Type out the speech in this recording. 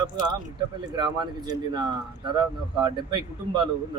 దాదాపుగా మిట్టపల్లి గ్రామానికి చెందిన దాదాపు ఒక 70 కుటుంబాలు.